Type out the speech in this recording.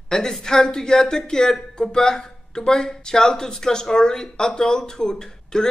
And it's time to yet again go back to my childhood slash early adulthood to